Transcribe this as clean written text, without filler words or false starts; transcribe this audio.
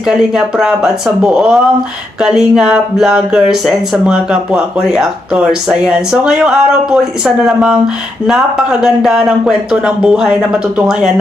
Kalingap Rab at sa buong Kalingap Vloggers and sa mga kapwa ko reactors. Ayan. So ngayong araw po, isa na namang napakaganda ng kwento ng buhay na matutunghayan.